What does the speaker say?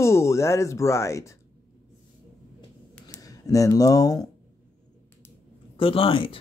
That is bright. And then low, good light.